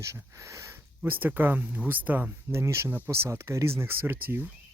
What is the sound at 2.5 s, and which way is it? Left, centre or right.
Speech, right.